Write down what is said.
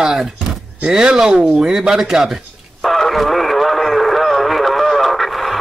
Hello, anybody copy?